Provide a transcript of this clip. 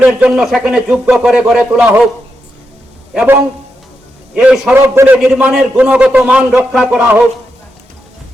জন্য সেখানে যোগ্য করে গড়ে তোলা হোক এবং এই সড়কগুলি নির্মাণের গুণগত মান রক্ষা করা হোক।